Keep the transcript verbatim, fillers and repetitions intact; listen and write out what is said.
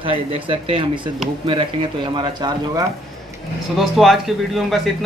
था, ये देख सकते हैं। हम इसे धूप में रखेंगे तो ये हमारा चार्ज होगा। सो दोस्तों आज के वीडियो में बस इतना।